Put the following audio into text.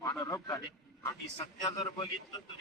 पानं रफ झाले. आणि सध्या जर बघितलं तर.